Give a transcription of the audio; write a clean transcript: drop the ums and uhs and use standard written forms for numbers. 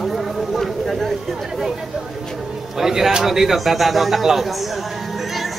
Makikirano dito, tatanaw taklaw.